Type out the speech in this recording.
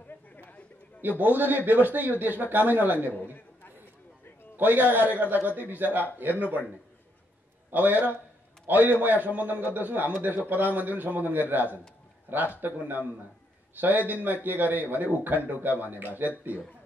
यो बहुदलीय व्यवस्था यो देशमा कामै नलाग्ने भयो कि। कैका कार्यकर्ता कति बिचरा हेर्नुपर्ने। अब हेर, अहिले म यहाँ सम्बोधन गर्दछु, हाम्रो देशको प्रधानमन्त्री पनि सम्बोधन गरिरहेछन् राष्ट्रको नाममा। 100 दिनमा के गरे भने उखान टुक्का भने बास, यति हो।